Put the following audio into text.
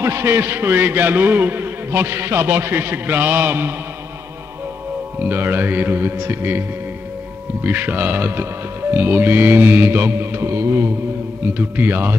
শেষ হয়ে গেল ভস্মাবশেষ গ্রাম। দাঁড়ায় রয়েছে বিষাদ মলিন দগ্ধ দুটি।